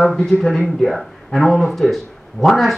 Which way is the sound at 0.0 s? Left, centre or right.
Centre.